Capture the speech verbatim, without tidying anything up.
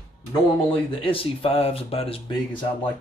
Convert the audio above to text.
Normally, the S E five is about as big as I like.